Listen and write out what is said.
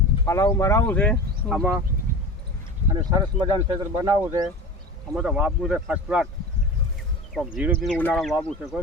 પલાવ મરાવવું છે આમાં અને સરસ મજાનું ક્ષેત્ર બનાવવું છે. આમાં તો વાવવું છે ફર્સ્ટ ક્લાસ. કોઈક જીરું બીરું ઉનાળામાં વાવવું છે. કોઈ.